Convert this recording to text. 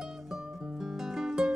(no speech)